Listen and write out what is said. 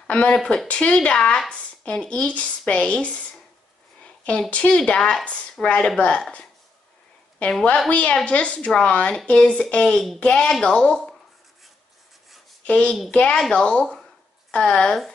I'm going to put 2 dots in each space and 2 dots right above. And what we have just drawn is a gaggle of